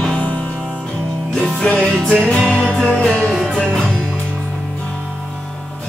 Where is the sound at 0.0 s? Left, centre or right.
Left.